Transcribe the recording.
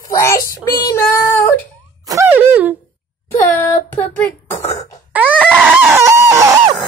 Flash me mode.